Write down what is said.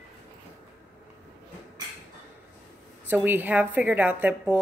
So we have figured out that